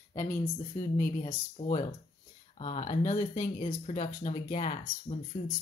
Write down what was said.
That means the food maybe has spoiled. Another thing is production of a gas. When food